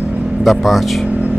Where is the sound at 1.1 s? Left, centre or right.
Right.